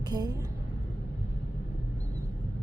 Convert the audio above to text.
Okay.